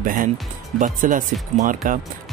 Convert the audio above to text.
बहन वत्सला शिवकुमार का।